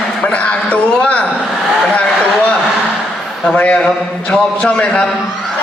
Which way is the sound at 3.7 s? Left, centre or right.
Centre.